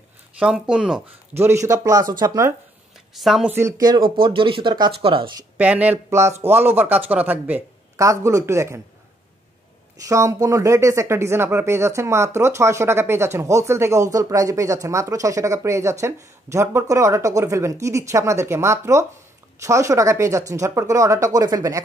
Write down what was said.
সম্পূর্ণ জরি সুতা প্লাস হচ্ছে আপনার সামু সিল্কের ওপর জরি সুতার কাজ করা, panel plus all over কাজ করা থাকবে। কাজগুলো একটু দেখেন, সম্পূর্ণ লেটেস্ট একটা ডিজাইন আপনারা পেয়ে যাচ্ছেন, মাত্র 600 টাকা পেয়ে যাচ্ছেন। হোলসেল থেকে হোলসেল প্রাইসে পেয়ে যাচ্ছেন, মাত্র 600 টাকা পেয়ে যাচ্ছেন। ঝটপট করে অর্ডারটা করে ফেলবেন। কি দিচ্ছে আপনাদেরকে, মাত্র 600 টাকা পেয়ে যাচ্ছেন। ঝটপট করে অর্ডারটা করে ফেলবেন।